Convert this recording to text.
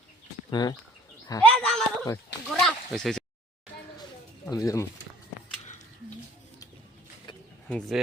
হ্যাঁ হ্যাঁ। আমি যাবো। যে।